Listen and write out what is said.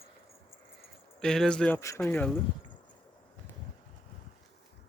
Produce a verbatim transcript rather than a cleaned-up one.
Ehlezle yapışkan geldi.